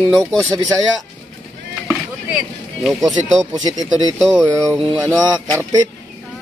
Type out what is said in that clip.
Nokos sa Bisaya. Pusit. Nokos ito, pusit ito dito, yung ano carpet.